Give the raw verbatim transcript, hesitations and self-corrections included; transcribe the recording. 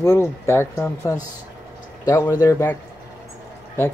Little background plants that were there back back.